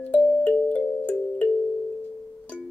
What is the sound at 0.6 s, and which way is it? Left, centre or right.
Music, centre.